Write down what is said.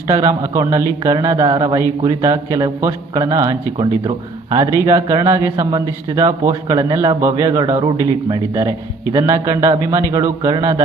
Instagram ಅಕೌಂಟ್ನಲ್ಲಿ ಕರ್ಣ ಧಾರಾವಾಹಿ ಕುರಿತ ಕೆಲವು ಪೋಸ್ಟ್ಗಳನ್ನು ಹಂಚಿಕೊಂಡಿದ್ರು. ಆದ್ರೀಗ ಕರ್ಣಗೆ ಸಂಬಂಧಿಸಿದ ಪೋಸ್ಟ್ಗಳನ್ನೆಲ್ಲ ಭವ್ಯಗೌಡ ಅವರು ಡಿಲೀಟ್ ಮಾಡಿದ್ದಾರೆ. ಇದನ್ನ ಕಂಡ ಅಭಿಮಾನಿಗಳು ಕರ್ಣ.